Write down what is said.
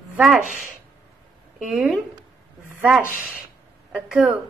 Vache. Une vache. A cow.